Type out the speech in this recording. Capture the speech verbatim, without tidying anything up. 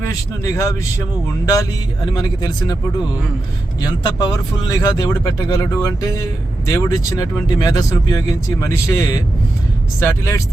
నిఘా విషయము ఉండాలి అని మనకి తెలిసినప్పుడు ఎంత పవర్ఫుల్ నిఘా దేవుడు పెట్టగలడు అంటే, దేవుడు ఇచ్చినటువంటి మేధస్సును ఉపయోగించి మనిషే శాటిలైట్స్.